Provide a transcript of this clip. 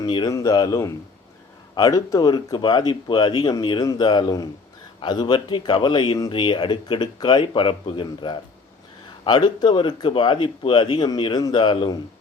இருந்தாலும், அடுத்தவருக்கு பாதிப்பு அதிகம் இருந்தாலும் அது பற்றி கவலையின்றி அடுக்கடுக்காய் பரப்புகின்றார். அடுத்தவருக்கு பாதிப்பு அதிகம் இருந்தாலும்.